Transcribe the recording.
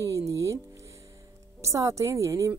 زوينين بساطين، يعني.